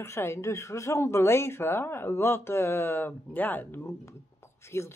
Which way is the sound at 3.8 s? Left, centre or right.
Left.